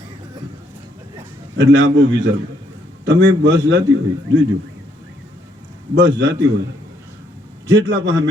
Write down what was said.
એટલે આ બહુ વિચારવું. તમે બસ જાતી હોય, જોજો, બસ જાતી હોય, જેટલા પાસે.